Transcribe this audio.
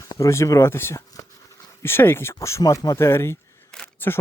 Розібратися. І ще якийсь шмат матерії. Це що?